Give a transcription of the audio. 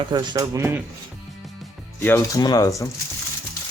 Arkadaşlar bunun yalıtımı lazım.